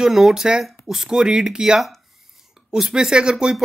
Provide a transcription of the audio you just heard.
जो नोट्स है उसको रीड किया, उसमें से अगर कोई।